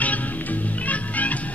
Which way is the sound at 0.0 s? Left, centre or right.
Left.